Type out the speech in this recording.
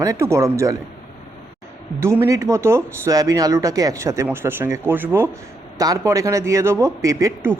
মানে একটু গরম জলে। 2 মিনিট মতো সয়াবিন আলুটাকে একসাথে মশলার সঙ্গে কষবো। তারপর এখানে দিয়ে দেবো পেঁপের টুকরো।